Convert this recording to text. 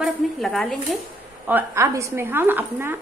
पर अपने लगा लेंगे। और अब इसमें हम अपना